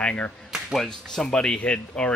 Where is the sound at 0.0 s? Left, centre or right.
Left.